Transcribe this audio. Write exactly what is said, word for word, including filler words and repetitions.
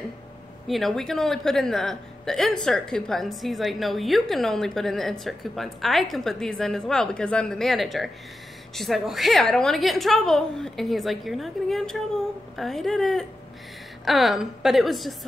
You know, we can only put in the, the insert coupons. He's like, no, you can only put in the insert coupons. I can put these in as well because I'm the manager. She's like, okay, I don't wanna get in trouble. And he's like, you're not gonna get in trouble. I did it. Um, but it was just so